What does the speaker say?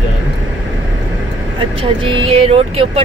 अच्छा जी, ये रोड के ऊपर।